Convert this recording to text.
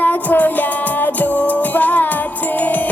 Колядувати.